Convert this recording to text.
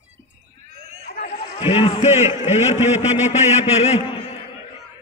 फिर से over throw का मौका यहाँ पर।